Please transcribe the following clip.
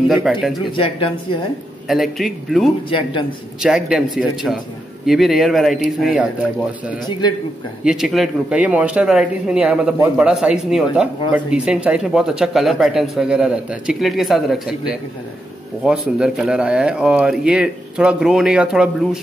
सुंदर pattern. Blue Jack Dempsey है। Electric blue Jack Dempsey. Jack Dempsey, अच्छा। ये भी रेयर वैरायटीज में ही आता है बहुत सारा। चिकलेट ग्रुप का है। ये चिकलेट ग्रुप का, ये मॉन्स्टर वैरायटीज में नहीं आया, मतलब बहुत बड़ा साइज नहीं होता, but decent size में बहुत अच्छा कलर पैटर्न्स वगैरह रहता है। चिकलेट के साथ रख सकते हैं। बहुत सुंदर कलर आया है। और ये थोड़ा ग्रो होने का थोड़ा ब्लू।